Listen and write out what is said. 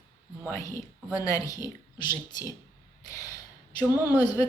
В магії, в енергії, в житті. Чому ми звикли?